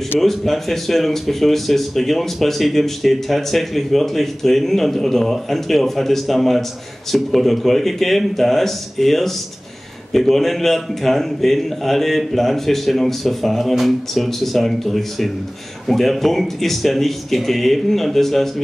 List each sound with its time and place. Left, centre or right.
0.2 s speech: centre